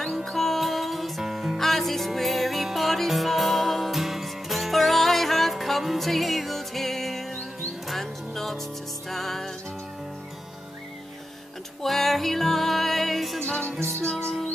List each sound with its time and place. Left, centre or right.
0.0 s music: centre
11.8 s music: centre
13.4 s music: centre